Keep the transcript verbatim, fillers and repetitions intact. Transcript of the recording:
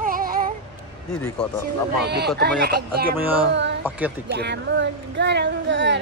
Ni di kau tak lama buka tu maya agi maya parkir tiket. Jamun goreng-goreng.